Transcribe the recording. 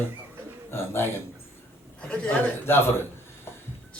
നായകൻ ജാഫർ.